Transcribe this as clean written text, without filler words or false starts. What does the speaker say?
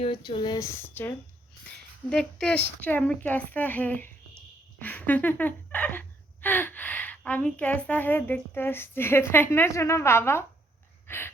চলে এসছে, দেখতে এসছে আমি ক্যাসা হে, আমি ক্যাসা হে দেখতে এসছে, তাই না শোনা বাবা?